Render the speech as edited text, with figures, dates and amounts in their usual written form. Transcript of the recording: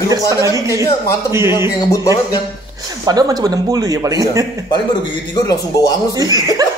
Setengah gigi. Kayaknya mantep gitu kan, kayak ngebut banget kan. Padahal mah cuma 60 ya paling. Iya. Paling baru gigi 3 udah langsung bau angus gitu.